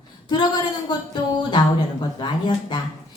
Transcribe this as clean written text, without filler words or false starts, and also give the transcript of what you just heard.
들어가려는 것도 나오려는 것도 아니었다.